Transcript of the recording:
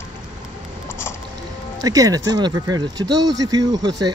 Again, if anyone prepared it, to those of you who say,